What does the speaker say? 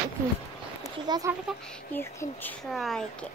If you guys have a cat, you can try it.